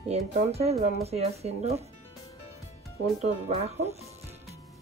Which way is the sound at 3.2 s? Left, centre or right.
Right.